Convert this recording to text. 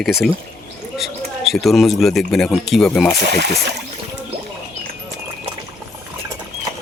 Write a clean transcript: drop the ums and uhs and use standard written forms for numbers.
রেখেছিল, সে তরমুজগুলো দেখবেন এখন কিভাবে মাছে খাইতেছে।